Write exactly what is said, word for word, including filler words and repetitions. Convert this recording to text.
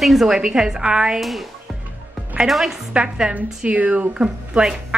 Things away because I, I don't expect them to, like,